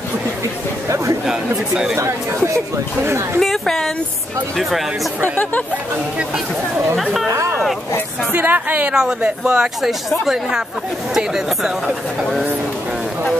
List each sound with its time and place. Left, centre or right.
0.8 s speech: right
3.3 s a woman's voice: centre
7.2 s speech: right
8.3 s speech: right
8.9 s speech: centre